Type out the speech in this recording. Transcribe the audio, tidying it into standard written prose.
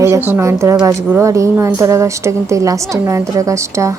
এই দেখো নয়নতারা গাছগুলো, আর এই নয়নতারা গাছটা কিন্তু এই লাস্টের নয়নতারা গাছটা।